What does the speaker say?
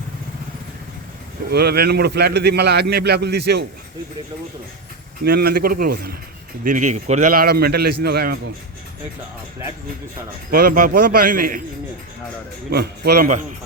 రెండు మూడు ఫ్లాట్లు మళ్ళీ ఆగ్నేయ బ్లాకులు తీసేవు. ఇప్పుడు ఎట్లా పోతున్నావు? నేను నంది కొడుకులు పోతాను. దీనికి కొరదల ఆడడం మెంటల్ వేసింది ఒక ఆమెకు. ఇట్లా ఆ ఫ్లాట్ చూపిస్తాడు. పోదాం పా, పోదాం పా, పోదాం పా.